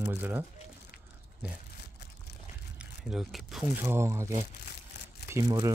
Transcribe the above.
작물들은 네, 이렇게 풍성하게 비모를.